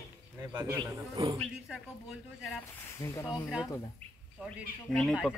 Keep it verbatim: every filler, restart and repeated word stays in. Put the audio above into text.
नहीं, बाजरा लाना पड़ेगा। कुलदीप सर को बोल दो जरा सौ ग्राम, सौ डेढ़ सौ ग्राम।